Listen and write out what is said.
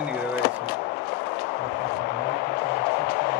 नहीं गिरेगा इसमें।